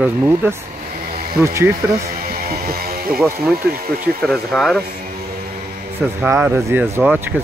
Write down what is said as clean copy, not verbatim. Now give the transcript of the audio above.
As mudas frutíferas. Eu gosto muito de frutíferas raras, essas raras e exóticas.